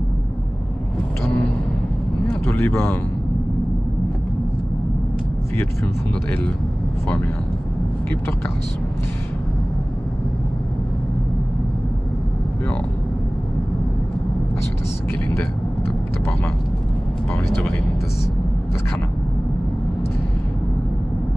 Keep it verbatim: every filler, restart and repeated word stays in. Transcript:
Dann, ja, du lieber Fiat fünfhundert L vor mir, gib doch Gas. Ja. Also das Gelände, da, da brauchen wir, brauchen wir nicht drüber reden, das, das kann er.